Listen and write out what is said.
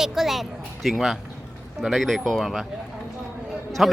เลโก้แลนด์ จริงป่ะ เราได้เลโก้มาปะ ชอบ